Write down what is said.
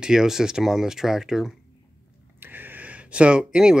PTO system on this tractor. So anyway,